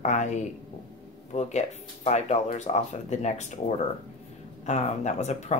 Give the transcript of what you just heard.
I will get $5 off of the next order. That was a promo.